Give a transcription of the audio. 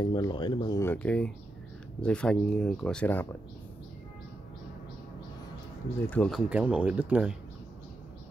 Mà lõi nó bằng cái dây phanh của xe đạp ấy. Dây thường không kéo nổi, đứt ngay.